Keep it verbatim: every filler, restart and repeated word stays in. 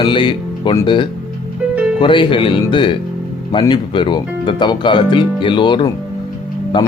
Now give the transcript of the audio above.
நிலை கொண்டு குறைகளிலிருந்து மன்னிப்பு பெறுவோம். இந்த தவக்காலத்தில் எல்லோரும்.